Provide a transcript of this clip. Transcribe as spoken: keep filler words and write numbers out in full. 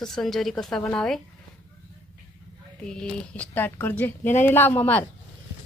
संजोरी कसा बनावे ती स्टार्ट करजे. लेना लाव मामार.